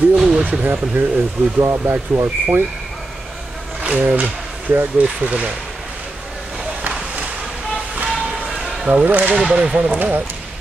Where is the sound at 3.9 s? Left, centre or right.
Right.